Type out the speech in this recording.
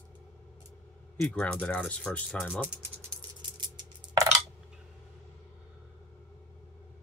He grounded out his first time up.